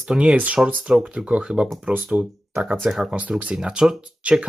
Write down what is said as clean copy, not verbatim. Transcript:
To nie jest short stroke, tylko chyba po prostu taka cecha konstrukcyjna. Co ciekawe,